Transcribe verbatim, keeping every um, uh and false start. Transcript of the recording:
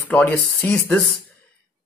Claudius sees this,